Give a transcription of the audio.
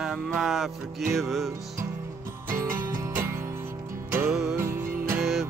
Might forgive us, but never.